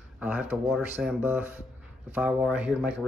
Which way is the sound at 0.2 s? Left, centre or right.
Centre.